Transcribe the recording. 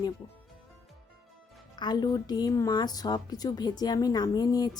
নেব। আলু, ডিম, মাছ সব কিছু ভেজে আমি নামিয়ে নিয়েছি।